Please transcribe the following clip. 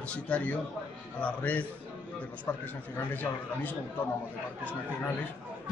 Universitario, a la red de los parques nacionales y al organismo autónomo de parques nacionales.